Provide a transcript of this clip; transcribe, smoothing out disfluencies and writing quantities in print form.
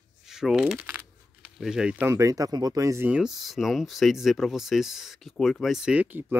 Show. Veja aí, também tá com botõezinhos. Não sei dizer para vocês que cor que vai ser, que planta.